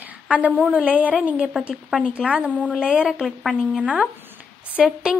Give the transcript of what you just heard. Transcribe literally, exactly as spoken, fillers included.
அந்த மூணு லேயரை நீங்கள் இப்போ கிளிக் பண்ணிக்கலாம். அந்த மூணு லேயரை கிளிக் பண்ணிங்கன்னா செட்டிங்.